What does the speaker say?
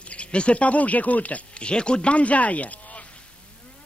Mais c'est pas vous que j'écoute. J'écoute Banzai.